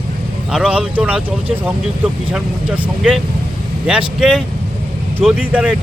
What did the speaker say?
আরও আলোচনা চলছে সংযুক্ত কিষাণ মোর্চার সঙ্গে। দেশকে যদি তারা।